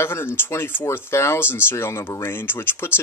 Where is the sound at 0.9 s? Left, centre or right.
Left.